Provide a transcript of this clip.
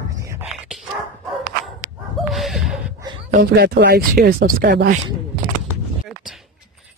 Don't forget to like, share, subscribe. Bye.